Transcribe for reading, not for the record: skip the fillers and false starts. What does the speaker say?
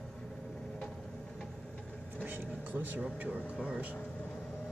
We should get closer up to our cars.